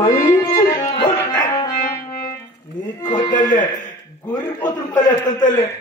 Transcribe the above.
మంచి నీ కొట్టలే గొర్రెపోతులు పడేస్తాను తల్లి.